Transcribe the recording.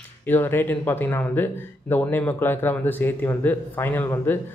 இதோட ரேட்டுன்னு பார்த்தீங்கன்னா வந்து இந்த 1.75 ஏக்கரா வந்து சேர்த்து வந்து ஃபைனல் வந்து.